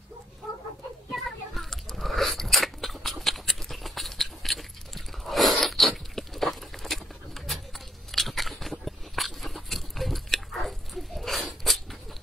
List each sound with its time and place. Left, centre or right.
1.1 s biting: centre
5.6 s a sound: centre
8.1 s biting: centre